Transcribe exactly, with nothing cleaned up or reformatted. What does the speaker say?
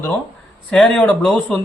வந்துடும். சேரீயோட ப்ளவுஸ் வந்து.